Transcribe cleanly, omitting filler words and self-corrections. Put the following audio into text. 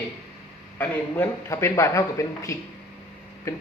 อันนี้เหมือนถ้าเป็นบ้านเฮาก็เป็นพริก เป็น